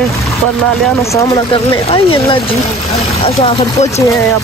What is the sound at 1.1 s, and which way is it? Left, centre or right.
Speech, centre.